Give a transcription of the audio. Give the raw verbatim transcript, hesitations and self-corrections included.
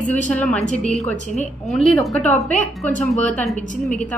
ఎగ్జిబిషన్లో మంచి డీల్కి వచ్చింది. ఓన్లీ ఇది ఒక్క టాపే కొంచెం వర్త్ అనిపించింది, మిగతా.